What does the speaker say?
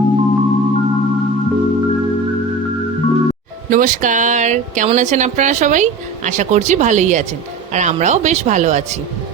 নমস্কার, কেমন আছেন আপনারা সবাই? আশা করছি ভালোই আছেন, আর আমরাও বেশ ভালো আছি।